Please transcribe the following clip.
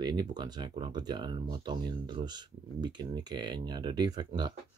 Ini bukan saya kurang kerjaan motongin terus bikin ini kayaknya ada defect, enggak.